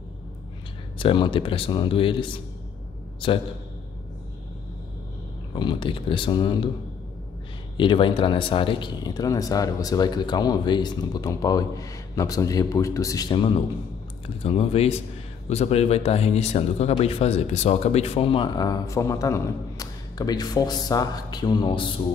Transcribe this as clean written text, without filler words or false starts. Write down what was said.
Você vai manter pressionando eles, certo? Vou manter aqui pressionando. E ele vai entrar nessa área aqui. Entrando nessa área, você vai clicar uma vez no botão Power na opção de reboot do sistema novo. Clicando uma vez, o seu aparelho vai estar reiniciando. O que eu acabei de fazer, pessoal? Eu acabei de formatar não, né? Acabei de forçar que o nosso